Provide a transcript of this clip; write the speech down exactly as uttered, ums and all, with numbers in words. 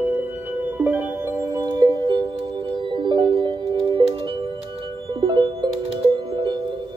(no speech)